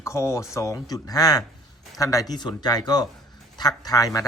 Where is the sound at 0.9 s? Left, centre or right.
Left.